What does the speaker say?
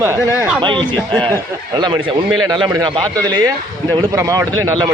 மகிழ்ச்சி. நல்ல மனுஷன், உண்மையிலே நல்ல மனுஷன். நான் பார்த்ததுலேயே இந்த விழுப்புரம் மாவட்டத்திலே நல்ல.